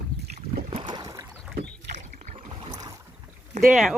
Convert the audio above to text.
There.